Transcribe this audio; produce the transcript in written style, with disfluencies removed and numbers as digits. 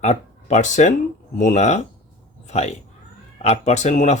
8% মুনাফায়। 8% মুনাফা।